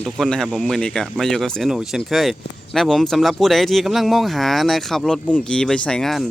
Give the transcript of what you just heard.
ทุกคนนะครับผมมือนี้ก็มาอยู่กับเสียหนูเช่นเคยนะครับผมสำหรับผู้ใดที่กำลังมองหานะครับรถบุ้งกีไปใช้งาน